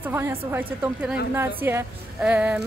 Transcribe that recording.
Słuchajcie, tą pielęgnację.